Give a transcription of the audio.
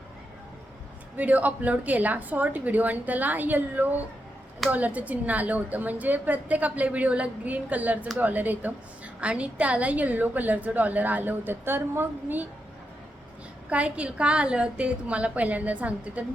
Video upload केला, short video, आणि त्याला येल्लो डॉलरचं चिन्ह आलं होतं. म्हणजे प्रत्येक आपल्या व्हिडिओला ग्रीन कलरचं डॉलर येतं आणि त्याला येल्लो कलरचं डॉलर आलं होतं. तर मग मी काय केलं, का आलं ते तुम्हाला पहिल्यांदा सांगते. तर.